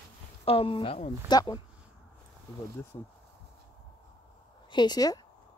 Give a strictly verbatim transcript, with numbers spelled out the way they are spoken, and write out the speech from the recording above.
Um, That one. That one. What about this one? Can you see it?